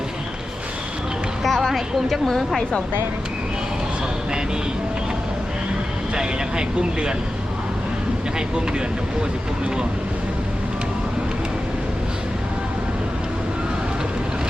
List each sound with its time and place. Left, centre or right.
1.5 s a woman's voice: centre
6.1 s speech: right